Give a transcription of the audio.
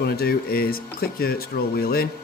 You want to do is click your scroll wheel in.